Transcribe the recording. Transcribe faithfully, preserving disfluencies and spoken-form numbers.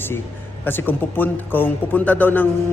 Kasi kung pupunta, kung pupunta daw ng